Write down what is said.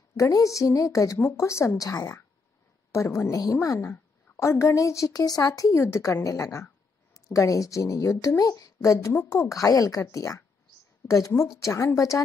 गणेश जी ने गजमुख को समझाया, पर वह नहीं माना और गणेश जी के साथ ही युद्ध करने लगा। गणेश जी ने युद्ध में गजमुख को घायल कर दिया। गजमुख जान बचाने।